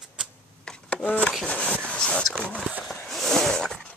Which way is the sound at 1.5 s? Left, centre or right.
Left.